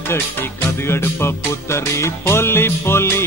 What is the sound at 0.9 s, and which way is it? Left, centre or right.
Music, left.